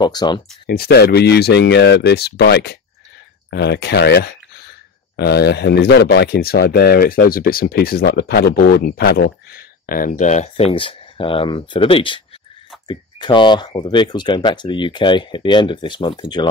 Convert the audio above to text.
Box on. Instead, we're using this bike carrier, and there's not a bike inside there. It's loads of bits and pieces like the paddleboard and paddle and things for the beach. The car or the vehicle's going back to the UK at the end of this month in July.